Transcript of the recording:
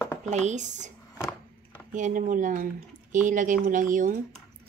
Place. Iano mo lang, ilagay mo lang yung